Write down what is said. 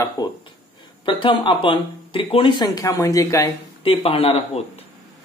आहोत. प्रथम आपण त्रिकोणी संख्या म्हणजे काय ते पाहणार आहोत.